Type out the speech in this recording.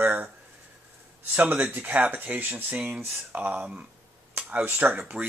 Where some of the decapitation scenes, I was starting to breathe.